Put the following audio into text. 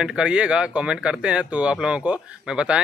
करिएगा, कमेंट करते हैं तो आप लोगों को मैं बताएं।